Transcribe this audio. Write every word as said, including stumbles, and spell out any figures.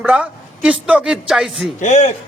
আমরা স্থগিত চাইছি।